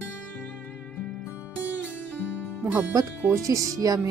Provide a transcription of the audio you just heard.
मोहब्बत कोशिश या।